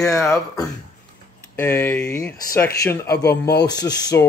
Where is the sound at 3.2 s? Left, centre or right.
Left.